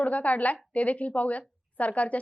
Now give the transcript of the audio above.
तोडगा काढलाय ते देखील पाहूयात. सरकारच्या.